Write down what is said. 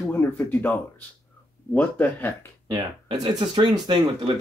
$250. What the heck? Yeah, it's a strange thing with